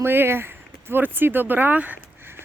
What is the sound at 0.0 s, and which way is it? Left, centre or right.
Speech, right.